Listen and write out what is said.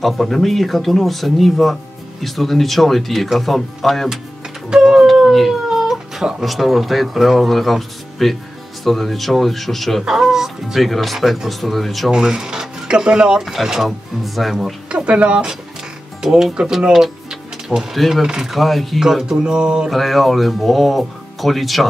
Apo në me je katunar se niva i Studeniçanit je, ka thonë I am van një. Është e vërtet, prejardhjen e kam pi Studeniçanit, kështu që big respect për Studeniçanin. Katunar. E kam në zemër. Katunar. O, katunar. Po ti me pika e kime Katunar. Prejardhjen, bo, Koliqan.